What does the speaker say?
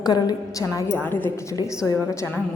ಕುಕ್ಕರಲ್ಲಿ ಚೆನ್ನಾಗಿ ಆರಿದೆ ಕಿಚಡಿ. ಸೊ ಇವಾಗ ಚೆನ್ನಾಗಿ.